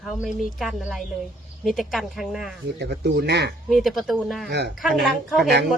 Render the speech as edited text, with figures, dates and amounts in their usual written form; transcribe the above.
เขาไม่มีกั้นอะไรเลย มีแต่กั้นข้างหน้า มีแต่ประตูหน้า มีแต่ประตูหน้า เออ ข้างหลังเขาเห็นหมด